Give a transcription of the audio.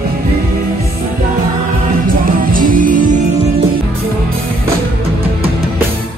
Segala janji.